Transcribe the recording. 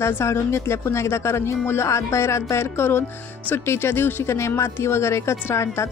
झाडून घेतल्या पुन्हा एकदा, कारण ही मुलं आत बाहेर आत बाहेर करून सुट्टीच्या दिवशी का नाही माती वगैरे कचरा आणतात.